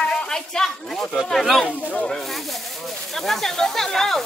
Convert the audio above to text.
Apa sing locak lho?